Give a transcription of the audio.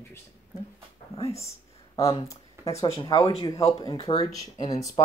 Interesting. Nice. Next question. How would you help encourage and inspire?